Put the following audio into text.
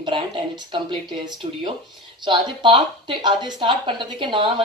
Brand and it's complete studio. So அது பார்த்து அது ஸ்டார்ட் பண்ணுறதுக்கு நான்.